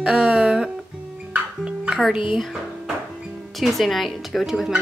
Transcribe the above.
A party Tuesday night to go to with my